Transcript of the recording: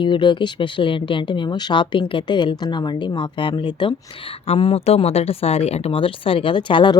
ఈ వీడియోకి స్పెషల్ ఏంటి అంటే మేము షాపింగ్కి అయితే వెళ్తున్నామండి మా ఫ్యామిలీతో. అమ్మతో మొదటిసారి, అంటే మొదటిసారి కాదు, చాలా.